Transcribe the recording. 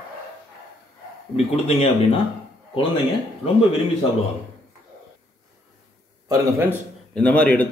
இப்படி கொடுத்தீங்க அப்படின்னா குழந்தைங்க ரொம்ப விரும்பி சாப்பிடுவாங்க. பாருங்கள் ஃப்ரெண்ட்ஸ், இந்த மாதிரி எடுத்து.